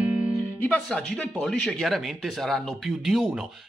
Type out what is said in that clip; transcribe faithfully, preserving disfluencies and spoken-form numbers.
I passaggi del pollice chiaramente saranno più di uno.